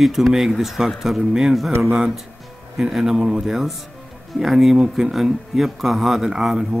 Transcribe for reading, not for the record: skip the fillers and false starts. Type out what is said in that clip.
To make this factor remain virulent in animal models، يعني ممكن أن يبقى هذا العامل هو.